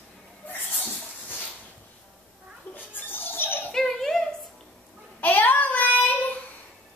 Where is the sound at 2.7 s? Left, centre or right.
Left.